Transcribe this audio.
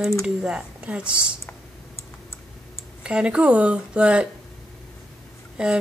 Undo that. That's kind of cool, but